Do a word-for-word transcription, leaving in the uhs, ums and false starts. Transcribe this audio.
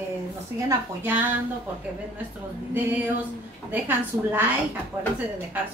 Nos siguen apoyando, porque ven nuestros videos, dejan su like, acuérdense de dejar